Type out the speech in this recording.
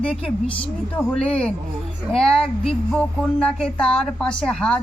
দেখে বিস্মিত হলেন। এক দিব্য কন্যাকে তার পাশে হাত।